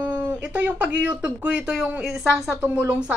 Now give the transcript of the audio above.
Ito yung pag-YouTube ko, ito yung isa sa tumulong sa